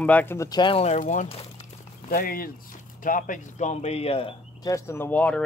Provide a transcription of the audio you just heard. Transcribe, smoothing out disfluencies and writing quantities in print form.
Back to the channel, everyone. Today's topic is going to be testing the water.